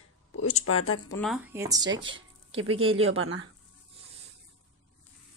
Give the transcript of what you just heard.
Bu 3 bardak buna yetecek gibi geliyor bana.